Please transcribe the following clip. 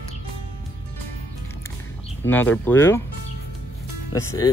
Another blue. This